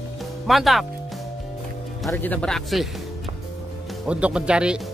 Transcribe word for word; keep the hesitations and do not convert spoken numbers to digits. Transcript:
Mantap. Mari kita beraksi untuk mencari.